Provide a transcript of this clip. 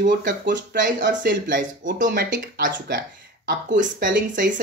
Keyboard का cost price और sale price automatic आ चुका है। आपको स्पेलिंग सही।